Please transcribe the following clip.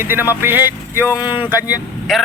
Hindi na mapihit yung kanya.